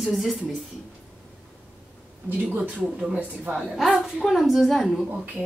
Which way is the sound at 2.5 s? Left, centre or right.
Right.